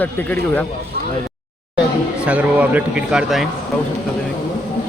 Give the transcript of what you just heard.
Ticket घेऊया. सागर भाऊ आपलं तिकीट काढत आहे, पाहू शकता तुम्ही.